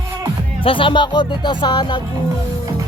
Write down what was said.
Sasama ko dito sa nag.